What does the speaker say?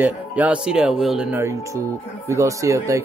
Y'all see that wheel in our YouTube. We gonna see if they